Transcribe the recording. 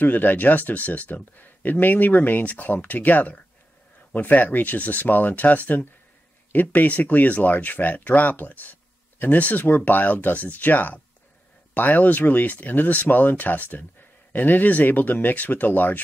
Through the digestive system, it mainly remains clumped together. When fat reaches the small intestine, it basically is large fat droplets. And this is where bile does its job. Bile is released into the small intestine, and it is able to mix with the large